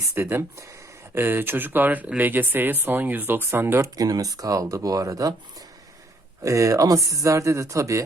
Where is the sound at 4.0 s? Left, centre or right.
Right.